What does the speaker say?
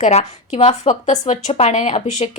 करा किंवा फक्त स्वच्छ पाण्याने अभिषेक.